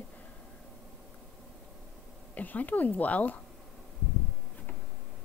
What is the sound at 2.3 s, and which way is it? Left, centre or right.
Speech, left.